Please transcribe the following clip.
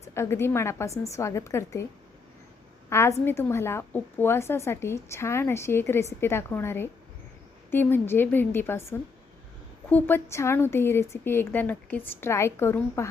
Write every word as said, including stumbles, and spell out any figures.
अगदी मनापासून स्वागत करते. आज मी तुम्हाला उपवासासाठी छान अशी एक रेसिपी दाखवणार आहे, ती म्हणजे भेंडीपासून. खूपच छान होते ही रेसिपी, एकदा नक्कीच ट्राय करून पहा.